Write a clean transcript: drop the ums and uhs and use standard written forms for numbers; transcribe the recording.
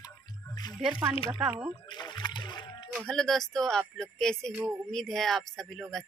ढेर पानी बका हो। तो हेलो दोस्तों, आप लोग कैसे हो? उम्मीद है आप सभी लोग।